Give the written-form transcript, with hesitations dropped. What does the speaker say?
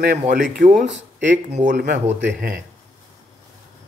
Molecules एक मोल में होते हैं?